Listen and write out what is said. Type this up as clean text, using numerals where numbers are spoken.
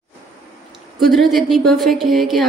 कुदरत इतनी परफेक्ट है कि।